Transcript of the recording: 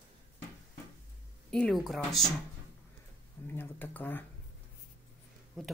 Или украшу. У меня вот такая. Вот.